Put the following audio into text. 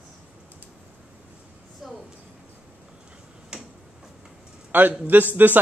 So. All right, this.